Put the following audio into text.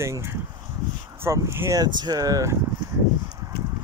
From here to